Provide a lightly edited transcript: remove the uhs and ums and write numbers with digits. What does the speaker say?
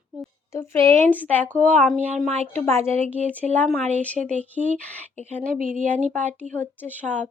তো ফ্রেন্ডস দেখো, আমি আর মা একটু বাজারে গিয়েছিলাম, আর এসে দেখি এখানে বিরিয়ানি পার্টি হচ্ছে সব।